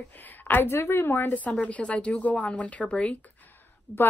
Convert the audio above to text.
I do read more in December because I do go on winter break, but